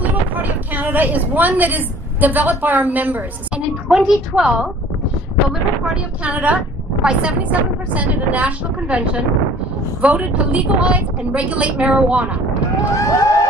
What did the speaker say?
Liberal Party of Canada is one that is developed by our members. And in 2012, the Liberal Party of Canada, by 77% at a national convention, voted to legalize and regulate marijuana.